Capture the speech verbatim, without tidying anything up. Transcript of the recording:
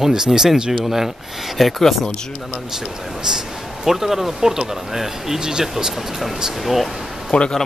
本日にせんじゅうよねん、えー、くがつのじゅうしちにちでございます。ポルトガルのポルトからね、イージージェットを使ってきたんですけど、これから。